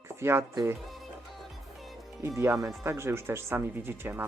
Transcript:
Kwiaty i diament. Także już też sami widzicie,